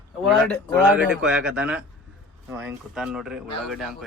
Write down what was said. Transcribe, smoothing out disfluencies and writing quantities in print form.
ಉಳ್ಳಾಗಡ್ಡಿ ಕೊಯ್ಯಾಕತ್ತಾನ. ಇವ ಹೆಂಗ್ ಕೂತಾನ ನೋಡ್ರಿ, ಉಳ್ಳಾಗಡ್ಡಿ ಹಂಗ.